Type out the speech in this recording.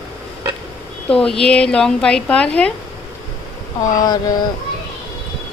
तो ये long white बार है और।